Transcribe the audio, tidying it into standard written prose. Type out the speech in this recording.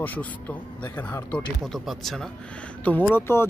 অসুস্থ, দেখেন হাঁটতেও ঠিক মতো পাচ্ছে না। তো মূলত।